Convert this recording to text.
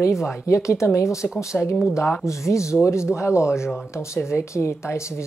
aí vai. E aqui também você consegue mudar os visores do relógio, ó. Então você vê que tá esse visor